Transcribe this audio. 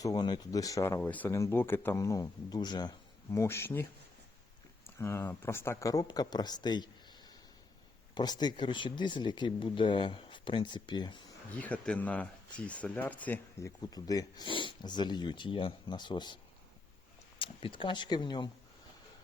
Сований туди шаровий. Салінблоки там, ну, дуже мощні. Проста коробка, простий, коротше, дизель, який буде, в принципі, їхати на цій солярці, яку туди зальють. Є насос підкачки в ньому.